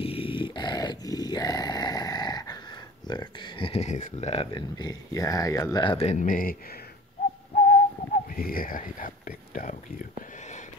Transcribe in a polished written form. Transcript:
Aggie, yeah. Look, he's loving me. Yeah, you're loving me. Yeah, big dog, you.